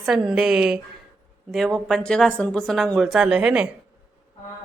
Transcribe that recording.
Sunday, देवबाप्पांची घासून पुसून आंघोळ चालू आहे ना.